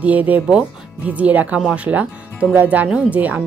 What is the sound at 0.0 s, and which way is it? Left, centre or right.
Speech, centre.